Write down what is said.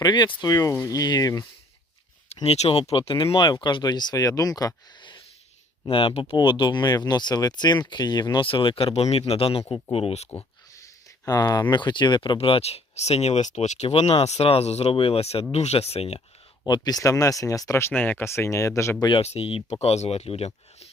Приветствую і нічого проти не маю, в кожного є своя думка. По поводу ми вносили цинк і вносили карбамід на дану кукурузку. Ми хотіли прибрати сині листочки. Вона сразу зробилася дуже синя. От після внесення страшне яка синя, я навіть боявся її показувати людям.